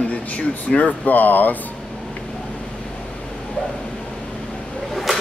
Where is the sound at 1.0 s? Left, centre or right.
Left.